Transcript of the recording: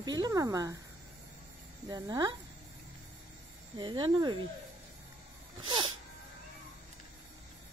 ପିଇଲ Mama? Jana, A Jana baby.